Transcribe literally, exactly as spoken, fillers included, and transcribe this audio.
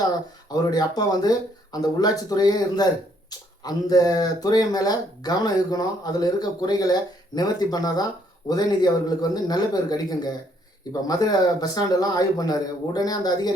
அவருடைய அப்பா வந்து அந்த உள்ளாட்சித்துறையே இருந்தார். அந்த துறையை மேலே கவனம் இருக்கணும். அதில் இருக்க குறைகளை நிவர்த்தி பண்ணாதான் உதயநிதி அவர்களுக்கு வந்து நல்ல பேர் கிடைக்குங்க. இப்போ மதுரை பஸ் ஸ்டாண்டெல்லாம் ஆய்வு பண்ணார். உடனே அந்த அதிகாரி.